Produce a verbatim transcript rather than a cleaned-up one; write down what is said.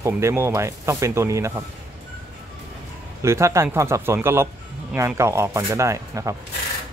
ผม demo ไว้ต้องเป็นตัวนี้นะครับ หรือถ้าการความสับสนก็ลบงานเก่าออกก่อนก็ได้นะครับ